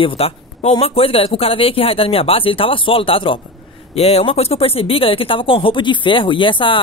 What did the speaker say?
Tá? Bom, uma coisa, galera, que o cara veio aqui raidar na minha base, ele tava solo, tá, tropa? E é uma coisa que eu percebi, galera, que ele tava com roupa de ferro. E essa